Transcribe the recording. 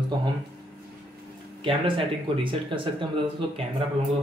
दोस्तों हम camera setting को रीसेट कर सकते हैं। मतलब दोस्तों कैमरा पर दोस्तों।